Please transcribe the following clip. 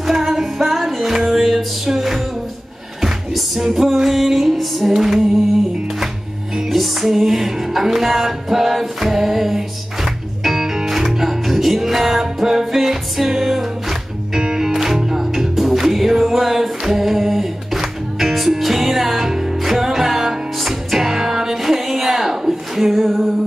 Finally finding a real truth. It's simple and easy. You see, I'm not perfect. You're not perfect too. But we're worth it. So can I come out, sit down and hang out with you?